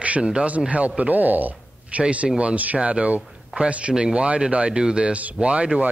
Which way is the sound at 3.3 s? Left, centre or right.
Centre.